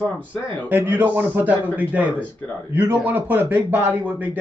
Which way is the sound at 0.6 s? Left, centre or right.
Right.